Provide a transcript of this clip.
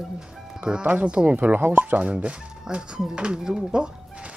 그래, 딴 손톱은 별로 하고 싶지 않은데. 아니, 그럼 이걸 이러고 가?